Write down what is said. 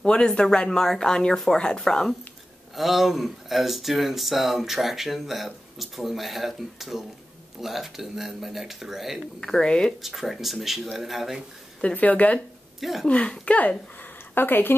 What is the red mark on your forehead from? I was doing some traction that was pulling my head to the left and then my neck to the right. Great. Was correcting some issues I've been having. Did it feel good? Yeah. Good. Okay, can